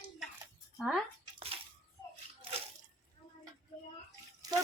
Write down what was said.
হ্যাঁ।